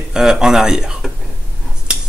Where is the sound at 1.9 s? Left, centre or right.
Centre.